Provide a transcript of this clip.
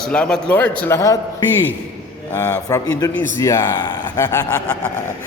Salamat, Lord, sa lahat. B, from Indonesia.